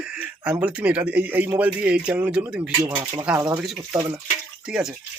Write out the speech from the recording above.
আমি বলি তুমি এটা এই মোবাইল দিয়ে এই চ্যানেলের জন্য তুমি ভিডিও বানাও, তোমাকে আলাদাভাবে কিছু করতে হবে না, ঠিক আছে।